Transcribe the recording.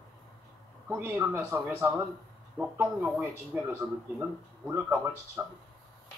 후기 이론에서 외상은 역동 요구의 직면에서 느끼는 무력감을 지칭합니다.